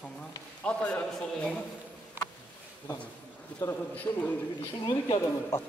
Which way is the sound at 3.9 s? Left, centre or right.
Centre.